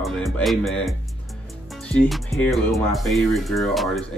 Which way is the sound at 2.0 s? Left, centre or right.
Centre.